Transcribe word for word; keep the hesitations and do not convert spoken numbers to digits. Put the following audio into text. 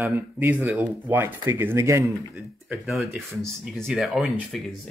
Um, these are little white figures, and again, another difference, you can see they're orange figures.